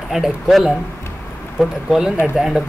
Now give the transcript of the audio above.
And a colon, put a colon at the end of